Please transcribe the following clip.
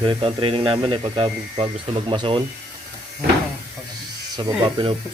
Ganito ang training namin eh, pagka gusto magmason. Sa baba.